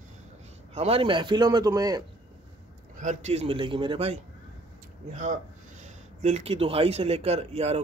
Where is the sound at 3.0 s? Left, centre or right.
Right.